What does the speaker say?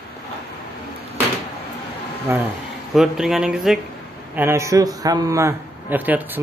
Mana ko'rib turganingizdek, ana shu hamma ehtiyot qism.